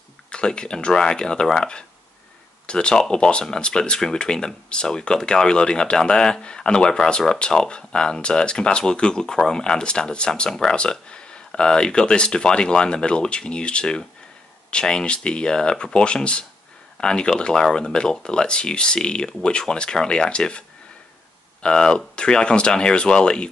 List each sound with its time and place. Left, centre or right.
0.3 s speech: left
21.6 s speech: left